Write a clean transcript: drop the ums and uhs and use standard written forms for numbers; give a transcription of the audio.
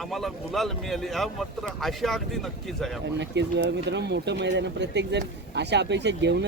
आम्हाला गुलाल मिळेल या मात्र आशा अगदी नक्कीच आहे आम्हाला. नक्कीच मित्रांनो, मोठं मैदान आहे. प्रत्येक जण अशा अपेक्षा घेऊन.